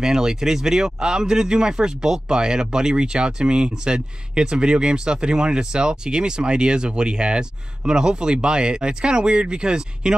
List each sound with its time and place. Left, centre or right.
0.0 s speech: right